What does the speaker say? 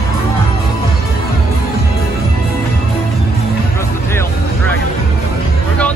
Trust the tail, the dragon. We're going.